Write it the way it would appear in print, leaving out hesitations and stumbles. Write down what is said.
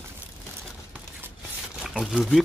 Also.